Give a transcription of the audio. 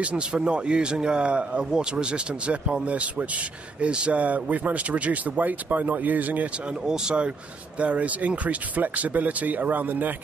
Reasons for not using a water-resistant zip on this, which is we've managed to reduce the weight by not using it, and also there is increased flexibility around the neck.